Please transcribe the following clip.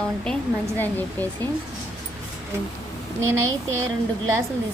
ఉంటే మంచిదని చెప్పేసి నేనైతే 2 గ్లాసులు.